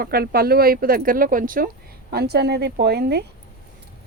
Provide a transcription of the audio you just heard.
అక్కడ పళ్ళు వైపు దగ్గరలో కొంచెం అంచు అనేది పోయింది.